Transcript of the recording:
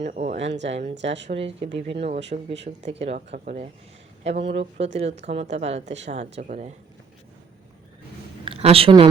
ও enzyme, যা শরীরকে বিভিন্ন অসুখ বিসুখ থেকে রক্ষা করে এবং রোগ প্রতিরোধ ক্ষমতা বাড়াতে সাহায্য করে। আসুন।